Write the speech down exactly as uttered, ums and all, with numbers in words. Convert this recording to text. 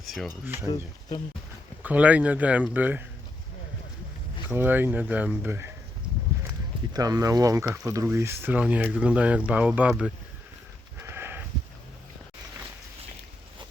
Wszędzie. Kolejne dęby. Kolejne dęby. I tam na łąkach po drugiej stronie, jak wyglądają jak baobaby.